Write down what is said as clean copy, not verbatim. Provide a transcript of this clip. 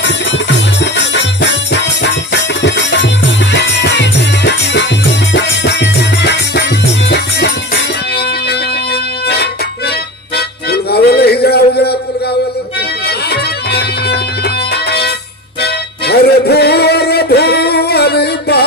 कुल गावेले हिजड़ा उजड़ा कुल गावेले। अरे भोर भोर।